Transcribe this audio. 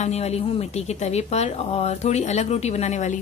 बनाने वाली हूँ मिट्टी के तवे पर और थोड़ी अलग रोटी बनाने वाली।